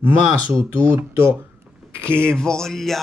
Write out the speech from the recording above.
Ma su tutto, che voglia.